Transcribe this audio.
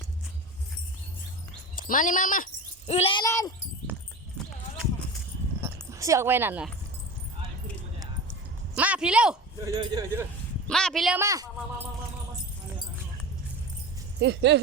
มานี่มา มา แล่น แล่น เชือกไว้นั่นน่ะ มาพี้เร็ว มาพี้เร็ว มา